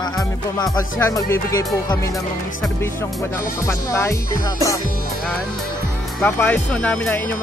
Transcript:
Amin po mga konsehal, magbibigay po kami ng mga serbisyong walang kapantay. Ayan. Papaayos po namin ang inyong